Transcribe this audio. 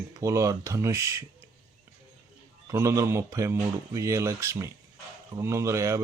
Polar Dhanush 233, Vijayalakshmi 250.